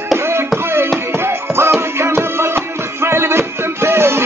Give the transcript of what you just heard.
Earthquake. But I can never see me smile if it's pay.